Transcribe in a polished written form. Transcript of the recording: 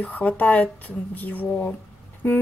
Хватает его.